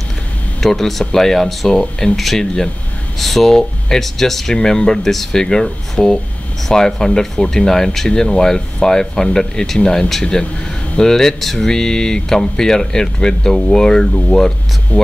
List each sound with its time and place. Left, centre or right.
0.6 s speech: centre
1.8 s speech: centre
2.1 s speech: centre